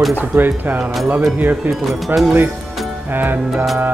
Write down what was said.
It's a great town. I love it here. People are friendly, and